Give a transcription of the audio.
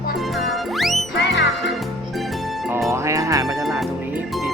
ให้อาหาร อ๋อให้อาหารปลาฉลามตรงนี้นี่